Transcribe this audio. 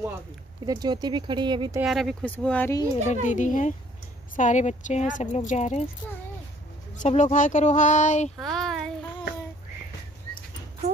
इधर ज्योति भी खड़ी है अभी तैयार, अभी खुशबू आ रही है। इधर दीदी है, सारे बच्चे हैं, सब लोग जा रहे हैं। सब लोग हाय करो, हाय हाय।